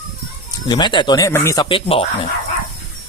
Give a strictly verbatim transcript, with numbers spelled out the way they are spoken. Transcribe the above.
หรือแม้แต่ตัวนี้มันมีสเปคบอกเนี่ย